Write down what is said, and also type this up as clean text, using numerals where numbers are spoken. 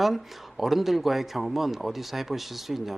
어른들과의 경험은 어디서 해보실 수 있냐면.